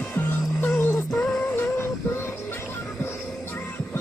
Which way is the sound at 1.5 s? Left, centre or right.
Left.